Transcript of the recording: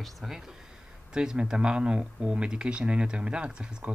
שצריך. Treatment אמרנו הוא medication, אין יותר מדי, רק צריך לזכור.